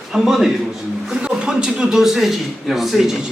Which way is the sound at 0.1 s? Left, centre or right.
Centre.